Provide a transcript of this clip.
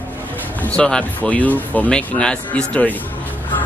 I'm so happy for you for making us history.